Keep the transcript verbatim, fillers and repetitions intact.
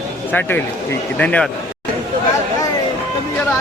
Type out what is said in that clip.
साठ होईल. ठीक आहे, धन्यवाद.